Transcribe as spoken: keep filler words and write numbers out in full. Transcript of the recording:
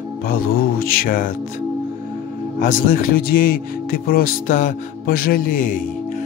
получат. А злых людей ты просто пожалей.